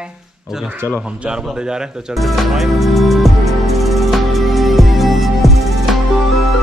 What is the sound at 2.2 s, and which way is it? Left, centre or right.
Music, centre.